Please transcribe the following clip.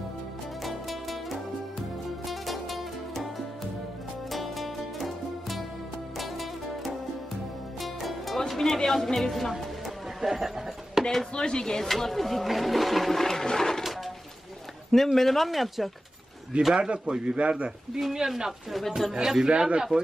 Ne, menemen mi yapacak? Biber de koy, biber de. Bilmiyorum ne yapacağım. Biber de koy.